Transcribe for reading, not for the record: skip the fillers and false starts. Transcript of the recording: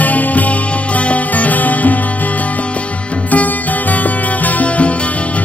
(no speech)